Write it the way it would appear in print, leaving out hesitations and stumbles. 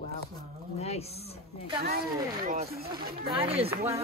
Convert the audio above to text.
Wow. Nice. That is wow.